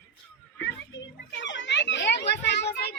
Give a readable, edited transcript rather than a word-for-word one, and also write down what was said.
ए बसाई बसाई.